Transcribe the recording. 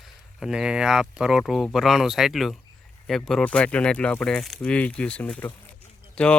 અને આ ભરોટું ભરવાનું છે એટલું, એક ભરોટું એટલું ને એટલું આપણે વીવી ગયું છે મિત્રો. જો.